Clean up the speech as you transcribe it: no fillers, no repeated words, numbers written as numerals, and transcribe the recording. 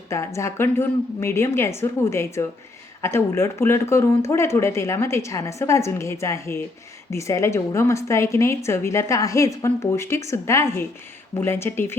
झाकण ठेवून मीडियम गॅसवर होऊ द्यायचं. आता उलट पुलट करून थोड्या थोड्या तेलामध्ये छान असं भाजून घ्यायचं आहे. दिसायला जेवढं मस्त आहे की नाही, चवीला तर आहेच पण पौष्टिकसुद्धा आहे. मुलांच्या टिफिन.